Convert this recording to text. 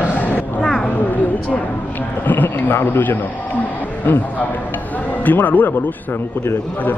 辣卤牛腱。辣卤牛腱了。嗯。比我那卤料包卤起来，我估计那个还是。